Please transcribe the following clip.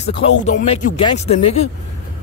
Clothes don't make you gangster, nigga.